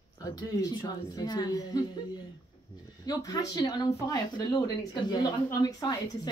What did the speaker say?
I do. She does, yeah. Yeah. You're passionate and on fire for the Lord, and it's going to. I'm excited to see.